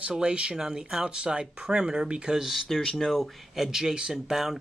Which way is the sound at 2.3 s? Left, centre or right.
Centre.